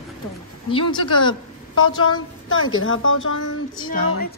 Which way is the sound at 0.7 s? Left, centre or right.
Centre.